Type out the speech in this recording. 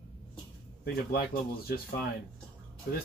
I think the black level is just fine. For this